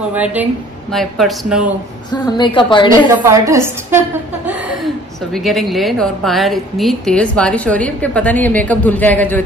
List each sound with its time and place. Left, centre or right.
0.1 s a woman's voice: centre
2.0 s a woman's voice: centre
3.2 s a woman's voice: centre